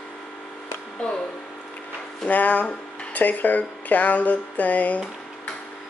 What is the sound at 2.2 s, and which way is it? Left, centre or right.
Speech, left.